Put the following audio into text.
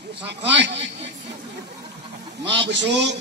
Sakhai. Ma busu.